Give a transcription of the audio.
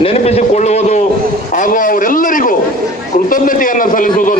ನೆನಪಿಸಿಕೊಳ್ಳುವುದು ಹಾಗೂ ಅವರೆಲ್ಲರಿಗೂ ಕೃತಜ್ಞತೆಯನ್ನು ಸಲ್ಲಿಸುವುದು.